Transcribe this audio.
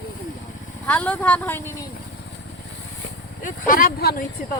ভালো ধান হয়নি নি, এ খারাপ ধান হয়েছে তো।